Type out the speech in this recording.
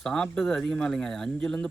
சாப்பிட்டது அதிகமாக இல்லைங்க. 5லேருந்து